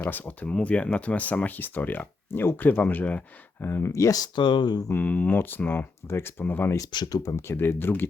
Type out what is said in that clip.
Teraz o tym mówię. Natomiast sama historia. Nie ukrywam, że jest to mocno wyeksponowane i z przytupem, kiedy drugi